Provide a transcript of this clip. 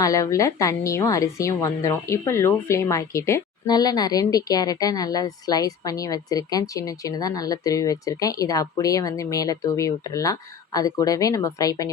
அளவில் தண்ணியும் அரிசியும் வந்துடும். இப்போ லோ ஃப்ளேம் ஆக்கிட்டு நல்லா நான் 2 கேரட்டை நல்லா ஸ்லைஸ் பண்ணி வச்சுருக்கேன். சின்ன சின்னதாக நல்லா துருவி வச்சுருக்கேன். இதை அப்படியே வந்து மேலே தூவி விட்டுறலாம். அது கூடவே நம்ம ஃப்ரை பண்ணி.